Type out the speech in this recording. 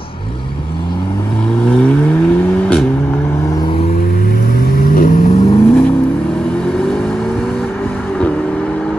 (no speech)